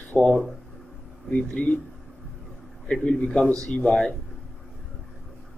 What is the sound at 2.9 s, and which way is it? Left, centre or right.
Speech, left.